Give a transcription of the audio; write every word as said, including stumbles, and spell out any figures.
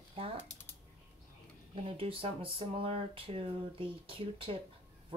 That. I'm gonna do something similar to the Q-tip.